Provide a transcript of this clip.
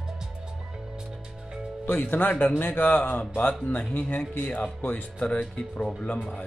तो इतना डरने का बात नहीं है कि आपको इस तरह की प्रॉब्लम आ।